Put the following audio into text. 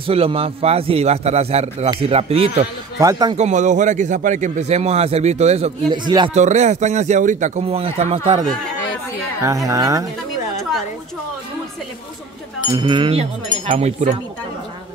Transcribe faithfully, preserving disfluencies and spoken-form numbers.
Eso es lo más fácil y va a estar así, así rapidito. Faltan como dos horas quizás para que empecemos a servir todo eso. Si las torrejas están así ahorita, ¿cómo van a estar más tarde? Ajá. También mucho, mucho dulce le puso, mucho uh-huh. Está muy puro.